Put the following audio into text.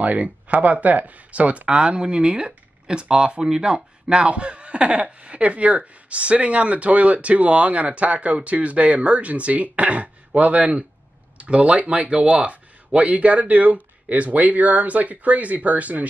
Lighting. How about that? So it's on when you need it, it's off when you don't. Now, if you're sitting on the toilet too long on a Taco Tuesday emergency, well then the light might go off. What you got to do is wave your arms like a crazy person and